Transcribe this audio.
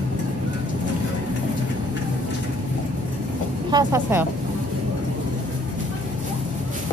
하나 샀어요.